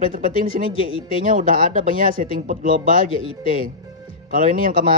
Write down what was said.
Paling terpenting di sini JIT-nya udah ada banyak, setting port global JIT. Kalau ini yang kemarin.